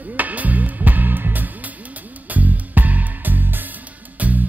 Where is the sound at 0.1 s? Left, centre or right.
Right.